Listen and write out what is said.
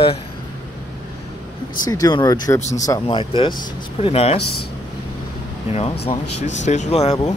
You can see doing road trips and something like this. It's pretty nice. You know, as long as she stays reliable.